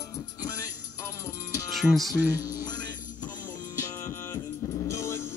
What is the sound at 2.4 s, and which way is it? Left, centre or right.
Music, left.